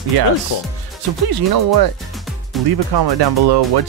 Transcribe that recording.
Yes. Really cool. So please, you know what? Leave a comment down below.